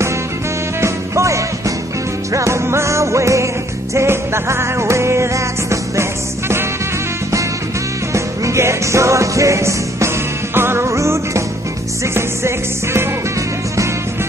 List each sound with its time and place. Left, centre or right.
0.7 s music: right
8.1 s music: right